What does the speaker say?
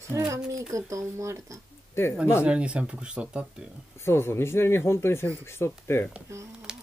それはみーくんと思われた。で、まあ、西成に潜伏しとったっていう。そうそう、西成に本当に潜伏しとって。